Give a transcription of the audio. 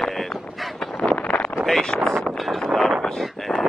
Patience is a lot of it.